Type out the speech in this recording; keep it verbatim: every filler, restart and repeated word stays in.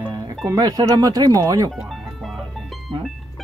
È come essere a matrimonio qua, quasi. Eh?